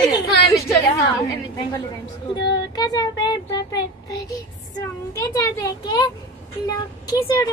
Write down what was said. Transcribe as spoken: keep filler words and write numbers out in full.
ହଁ, ଏମିତି, ହଁ, ଏମିତି। Bengali rhymes. Durga যাবে সঙ্গে যাবে কে? ଲକ୍ଷ୍ମୀ।